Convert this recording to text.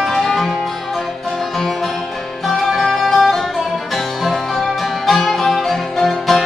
(no speech)